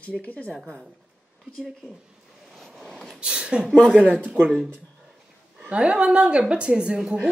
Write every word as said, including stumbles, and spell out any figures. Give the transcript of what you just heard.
Tukireke, tataakaaba, tukireke. Mwagala kikole ntya? Naye bannange Betty, nze nkubu.